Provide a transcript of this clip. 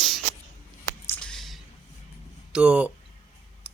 তো।